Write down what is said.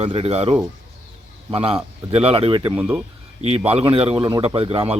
రేవంత్ రెడ్డి గారు మన జిల్లాలో అడుగుపెట్టే ముందు ఈ బాల్కొండ నియోజకవర్గంలో 110 గ్రామాలు.